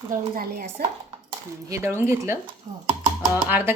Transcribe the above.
दळून झाले असं. हे दळून घेतलं. हो. अर्धा.